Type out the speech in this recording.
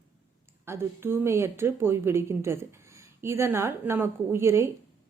அது தூய்மையற்று போய்விடுகின்றது. இதனால் நமக்கு உயிரை